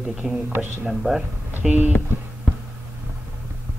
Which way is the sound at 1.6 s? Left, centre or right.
Right.